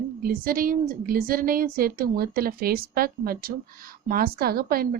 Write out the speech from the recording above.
கிளிசரினையும் சேர்த்து முகத்தில் face pack மற்றும் மாஸ்காக பயன்படுத்தலாம்.